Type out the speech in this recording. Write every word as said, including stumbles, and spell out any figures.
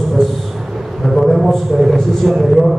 Pues recordemos que el ejercicio anterior.